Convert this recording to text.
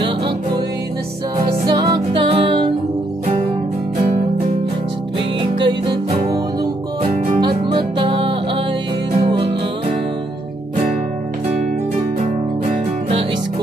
Na ako'y nasasaktan sa tuwing ika'y nalulungkot at mata ay luhaan. Nais ko.